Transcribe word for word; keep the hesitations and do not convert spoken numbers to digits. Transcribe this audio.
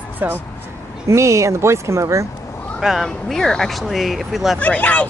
So me and the boys came over. Um, we are actually, if we left right now,